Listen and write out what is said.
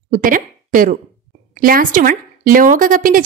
ഉത്തരം Peru. Last one, ലോകകപ്പിന്റെ